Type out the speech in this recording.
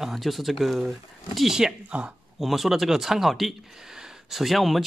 就是这个地线啊，我们说的这个参考地。首先我们。